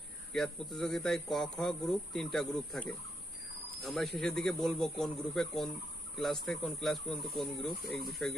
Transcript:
ক্রীড়া প্রতিযোগিতায় ক খ গ্রুপ তিনটা গ্রুপ থাকে। আমরা শেষের দিকে বলবো কোন গ্রুপে কোন ক্লাস থেকে কোন ক্লাস পর্যন্ত কোন গ্রুপ, এই বিষয়গুলো।